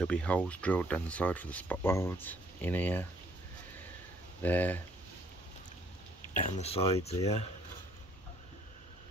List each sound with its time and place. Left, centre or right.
0.0 s speech: centre
4.4 s speech: centre
6.3 s speech: centre